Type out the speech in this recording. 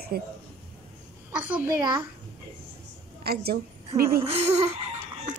Ako bira. Adyo. Bibi.